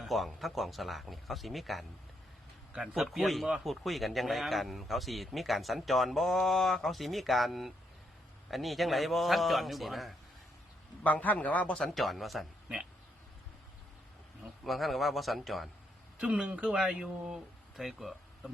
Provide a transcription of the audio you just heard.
กองทั้งกองสลากเนี่ยเขาสิมีการ การ พูดคุย สับเปลี่ยนบ่ พูดคุยกันยังไงกัน เขาสิมีการสัญจรบ่เขาสิมีการ อันนี้จังไหนบ่ สัญจรอยู่บ่ สินะบางท่านก็ว่าบ่สัญจรว่าซั่น เนี่ย บางท่านก็ว่าบ่สัญจร ซุ่มหนึ่งคือว่าอยู่ไทยก็